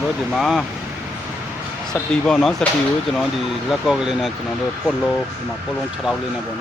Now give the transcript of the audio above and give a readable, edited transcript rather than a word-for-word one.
တို့ဒီမှာစတီပေါ့နော်စတီကိုကျွန်တော်ဒီလက်ကောက်ကလေးနဲ့ကျွန်တော်တို့ပုတ်လုံးဒီမှာပုတ်လုံး6တောက်လေးနဲ့ပေါ့။